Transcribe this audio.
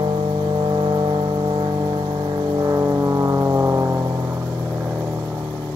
(no speech)